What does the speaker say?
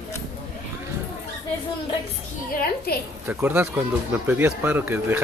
Es un Rex gigante. ¿Te acuerdas cuando me pedías paro que dejara?